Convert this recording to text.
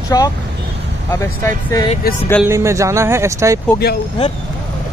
चौक। अब S type से इस गली में जाना है। एस टाइप हो गया उधर।